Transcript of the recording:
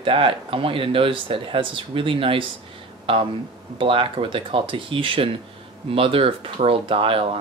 That, I want you to notice that it has this really nice black, or what they call Tahitian mother of pearl dial.